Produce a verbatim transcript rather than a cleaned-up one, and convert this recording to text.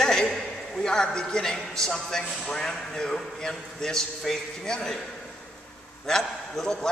Today, we are beginning something brand new in this faith community. That little black